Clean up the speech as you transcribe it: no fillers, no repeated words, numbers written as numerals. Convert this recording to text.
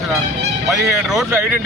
17 రోడ్లు.